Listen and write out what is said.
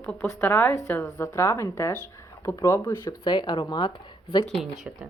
Постараюся за травень теж попробую, щоб цей аромат закінчити.